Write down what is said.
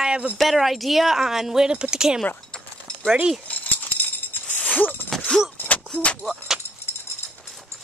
I have a better idea on where to put the camera. Ready?